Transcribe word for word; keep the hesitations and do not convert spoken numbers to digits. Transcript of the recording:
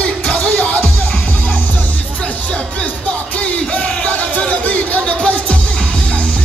Cause we are the best. Fresh Chef, Biz Markie. Rockin' to the beat and the place to be.